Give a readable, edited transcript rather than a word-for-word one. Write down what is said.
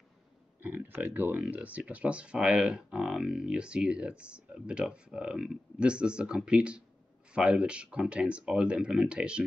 And if I go in the C++ file, you see that's a bit of, this is a complete file which contains all the implementation.